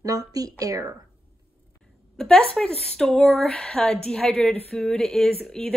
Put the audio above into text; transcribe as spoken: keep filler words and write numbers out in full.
not the air. The best way to store uh, dehydrated food is either